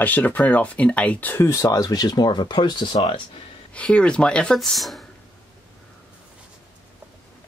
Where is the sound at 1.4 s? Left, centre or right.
Left.